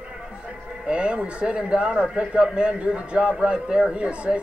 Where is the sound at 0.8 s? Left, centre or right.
Right.